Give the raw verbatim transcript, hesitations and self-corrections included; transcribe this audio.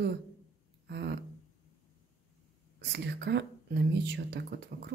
А, слегка намечу вот так вот вокруг.